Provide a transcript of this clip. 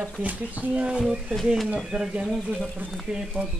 Автентичния и откъде е надградено, за да придобие по-добро.